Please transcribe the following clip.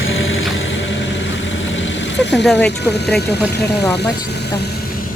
Це недалечко від третього джерела, бачите, там.